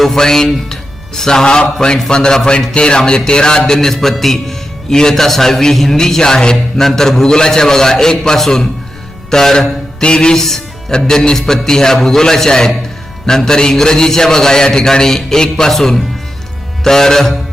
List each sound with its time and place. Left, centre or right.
0.0 s speech: centre
9.3 s mantra: centre
10.4 s music: centre
10.9 s speech: centre